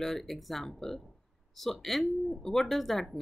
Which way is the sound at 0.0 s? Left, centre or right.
Centre.